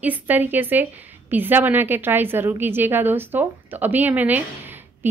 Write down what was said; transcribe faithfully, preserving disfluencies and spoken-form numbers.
इस तरीके से पिज़्ज़ा बना के ट्राई ज़रूर कीजिएगा दोस्तों। तो अभी मैंने।